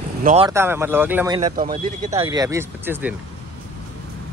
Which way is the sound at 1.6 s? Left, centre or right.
Right.